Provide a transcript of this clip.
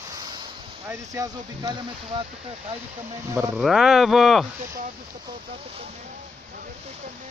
Хайде сега заобикаляме това тук. Хайде към мене. Браво! Бавно стъпалцата към мене. Завъртай към мене.